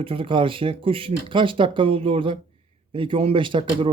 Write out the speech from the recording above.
Götürdü karşıya. Kuş şimdi kaç dakika oldu orada? Belki 15 dakikadır.